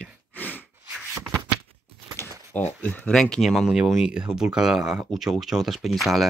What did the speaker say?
O, ręki nie mam, no nie, bo mi wulkala uciął, chciał też penisa, ale